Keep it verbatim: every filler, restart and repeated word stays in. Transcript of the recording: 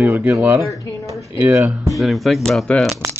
You would get a lot of. thirteen or Yeah, didn't even think about that.